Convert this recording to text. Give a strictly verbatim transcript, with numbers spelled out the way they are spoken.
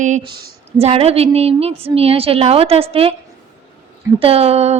झाडं बी नेहमीच मी असे लावत असते. तर.